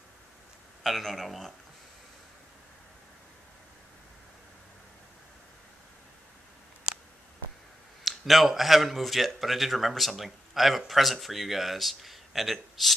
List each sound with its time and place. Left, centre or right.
0.8 s speech: centre
8.0 s speech: centre